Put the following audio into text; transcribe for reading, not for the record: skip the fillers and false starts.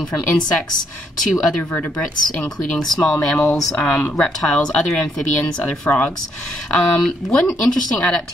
From insects to other vertebrates, including small mammals, reptiles, other amphibians, other frogs. One interesting adaptation